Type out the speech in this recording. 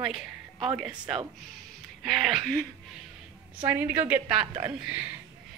Like August, so. So I need to go get that done.